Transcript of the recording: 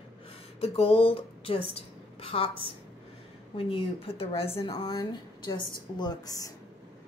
The gold just pops when you put the resin on, just looks